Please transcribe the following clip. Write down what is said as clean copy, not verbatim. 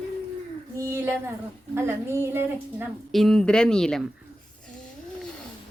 നീല നിറം അല്ല, നീലരത്നം. ഇന്ദ്രനീലം.